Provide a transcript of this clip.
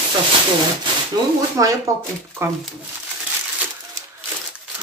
Со 100. Ну и вот моя покупка.